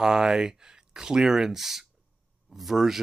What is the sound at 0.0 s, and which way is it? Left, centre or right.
Speech, centre.